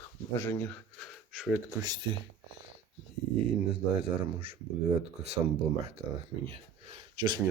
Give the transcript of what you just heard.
Обмеження швидкості. І не знаю, зараз може буде видко сам бомет, але мені. Щось мені.